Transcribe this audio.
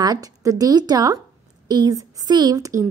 The data is saved in